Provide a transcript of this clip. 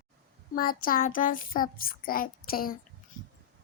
మా channel subscribe చేయండి.